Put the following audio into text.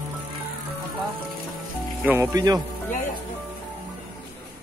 Apa? Yo, ngopi nyo. Iya, iya.